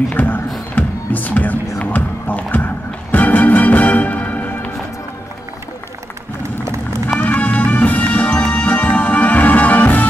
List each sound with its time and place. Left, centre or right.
0.1 s speech: left
0.7 s music: left
7.2 s music: left